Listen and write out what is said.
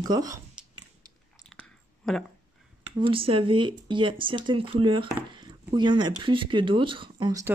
Encore. Voilà. Vous le savez, il y a certaines couleurs où il y en a plus que d'autres en stock.